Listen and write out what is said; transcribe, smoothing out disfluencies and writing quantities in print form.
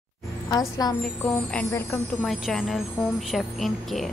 Assalamu alaikum and welcome to my channel Home Chef in Care.